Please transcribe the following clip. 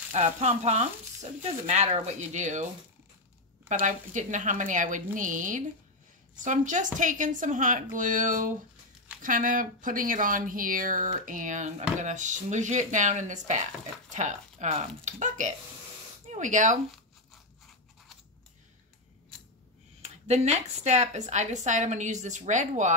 Pom-poms. It doesn't matter what you do, but I didn't know how many I would need. So I'm just taking some hot glue, kind of putting it on here, and I'm gonna smoosh it down in this bucket. There we go. The next step is I decide I'm gonna use this red